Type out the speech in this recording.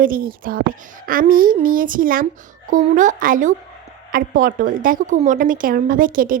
দিয়ে দিতে হবে। আমি নিয়েছিলাম কুমড়ো, আলু আর পটল। দেখো কুমড়োটা আমি কেমনভাবে কেটে।